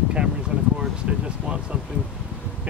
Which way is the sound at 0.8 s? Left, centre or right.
Right.